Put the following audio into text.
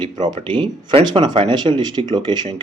ఈ property. Friends, మన financial district లొకేషన్కి.